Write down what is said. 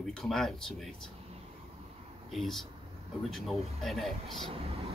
We come out to it is original NX.